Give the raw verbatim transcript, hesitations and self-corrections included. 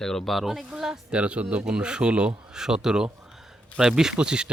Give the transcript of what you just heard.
এগারো, বারো, তেরো, চোদ্দো, পনেরো, ষোলো, সতেরো, প্রায় বিশ পঁচিশটা।